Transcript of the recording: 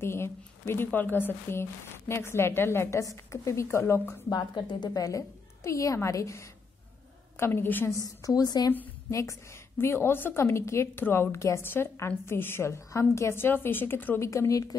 हैं, video call कर सकती हैं। नेक्स्ट लेटर्स पे भी लोग बात करते थे पहले, तो ये हमारे कम्युनिकेशन टूल्स हैं। Next, we also communicate throughout gesture and facial. हम गेस्चर और फेशियल के थ्रू भी कम्युनिकेट।